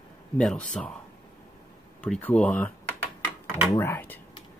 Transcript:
Metal saw. Pretty cool, huh? All right.